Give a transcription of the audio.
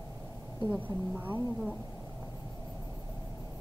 Đây là phần mái nha các bạn.